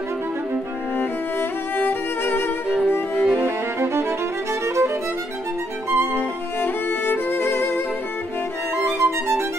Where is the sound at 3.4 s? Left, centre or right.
Right.